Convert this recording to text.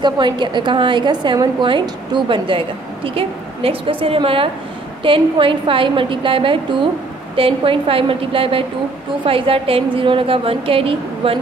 का पॉइंट कहाँ आएगा, 7.2 बन जाएगा, ठीक है। नेक्स्ट क्वेश्चन है हमारा 10.5 multiply by 2, 10.5 multiply by 2, 2 5 are 10, 0 लगा 1 कैरी 1।